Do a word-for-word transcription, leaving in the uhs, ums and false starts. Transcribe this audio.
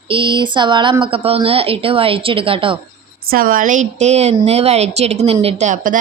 ഈ സവാള നമുക്കപ്പോൾ ഒന്ന് ഇട്ട് വഴറ്റിയെടുക്കാം കേട്ടോ. സവാള ഇട്ട് ഒന്ന് വഴറ്റിയെടുക്കുന്നുണ്ട് കേട്ടോ. അപ്പോൾ.